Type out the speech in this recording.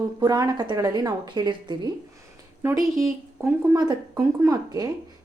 ಪುರಾಣ ಕಥೆಗಳಲ್ಲಿ ನಾವು ಕೇಳಿರ್ತೀವಿ. ನೋಡಿ, ಈ ಕುಂಕುಮಕ್ಕೆ.